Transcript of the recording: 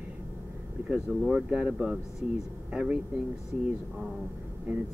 Because the Lord God above sees everything, sees all, and it's